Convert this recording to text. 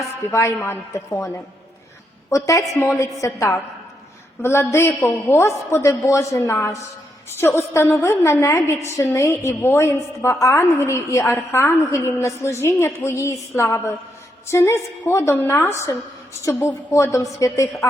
Співаємо антифони. Отець молиться так. Владико, Господи Боже наш, що установив на небі чини і воїнства ангелів і архангелів на служіння Твоєї слави, чини з входом нашим, що був входом святих.